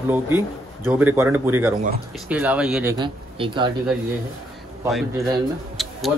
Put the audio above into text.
लोगों की जो भी रिक्वायरमेंट पूरी करूंगा। इसके अलावा ये देखें एक आर्टिकल ये है पॉकेट डिज़ाइन में, बहुत।